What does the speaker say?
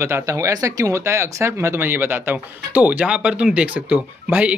बताता हूँ ऐसा क्यों होता है अक्सर, मैं तुम्हें ये बताता हूँ। तो जहाँ पर तुम देख सकते हो भाई।